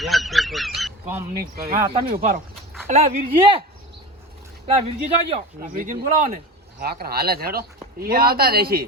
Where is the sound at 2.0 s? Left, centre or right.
Right.